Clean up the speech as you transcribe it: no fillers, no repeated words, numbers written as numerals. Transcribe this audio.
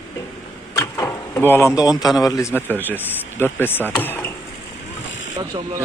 Bu alanda 10 tane varil hizmet vereceğiz. 4-5 saat.